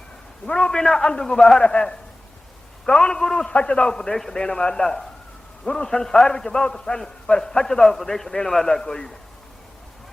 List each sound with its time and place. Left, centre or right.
0.4 s a man's voice: left
0.8 s a man's voice: centre
3.5 s a man's voice: left